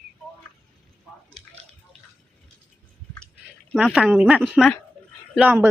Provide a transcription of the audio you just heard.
มาฝั่งนี้ มาลองเบิ่ง